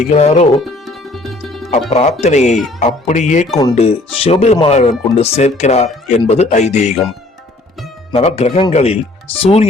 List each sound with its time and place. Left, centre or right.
0.1 s speech: left
0.6 s music: centre
1.9 s speech: left
8.1 s speech: centre